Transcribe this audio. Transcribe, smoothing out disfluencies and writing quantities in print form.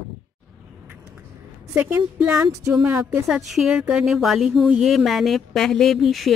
second plant जो मैं आपके साथ शेयर करने वाली हूँ, ये मैंने पहले भी शेयर